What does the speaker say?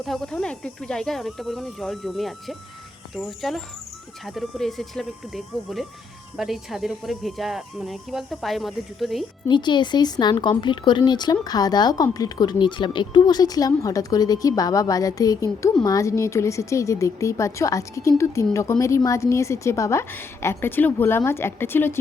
কোথাও কোথাও না একটু একটু জায়গায় অনেকটা পরিমাণে জল জমে আছে। তো চলো, ছাদের উপরে এসেছিলাম একটু দেখবো বলে, বাট এই ছাদের উপরে ভেজা, মানে কি বলতো, পায়ের মধ্যে জুতো নেই। নিচে এসেই স্নান কমপ্লিট করে নিয়েছিলাম, খাওয়া দাওয়াও কমপ্লিট করে নিয়েছিলাম। একটু বসেছিলাম, হঠাৎ করে দেখি বাবা বাজার থেকে কিন্তু মাছ নিয়ে চলে এসেছে। এই যে দেখতেই পাচ্ছ, আজকে কিন্তু তিন রকমেরই মাছ নিয়ে এসেছে বাবা। একটা ছিল ভোলা মাছ, একটা ছিল।